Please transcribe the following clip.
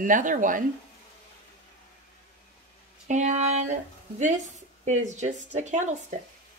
Another one. And this is just a candlestick.